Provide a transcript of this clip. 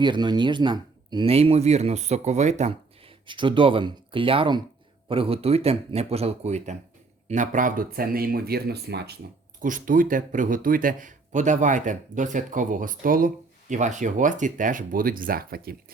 Неймовірно ніжна, неймовірно соковита, з чудовим кляром. Приготуйте, не пожалкуєте. Направду, це неймовірно смачно. Куштуйте, приготуйте, подавайте до святкового столу, і ваші гості теж будуть в захваті.